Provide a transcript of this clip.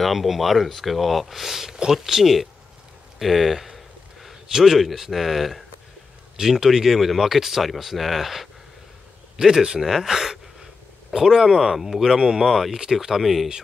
何本もあるんですけど、こっちに、徐々にですね、陣取りゲームで負けつつありますね。でですね、これはまあ、モグラもまあ生きていくために。